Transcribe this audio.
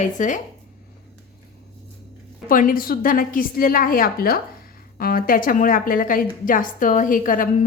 आहे. पनीरसुद्धा ना किसलेलं आहे आपलं, त्याच्यामुळे आपल्याला काही जास्त हे करा.